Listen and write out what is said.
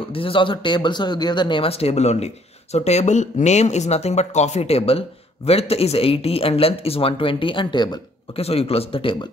This is also table, so you give the name as table only. So table name is nothing but coffee table, width is 80 and length is 120 and table. Okay, so you close the table.